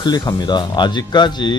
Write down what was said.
클릭합니다. 아직까지